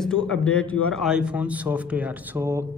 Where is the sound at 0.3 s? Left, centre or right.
Centre.